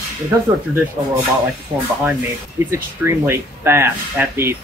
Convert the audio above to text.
When it comes to a traditional robot like this one behind me, it's extremely fast at the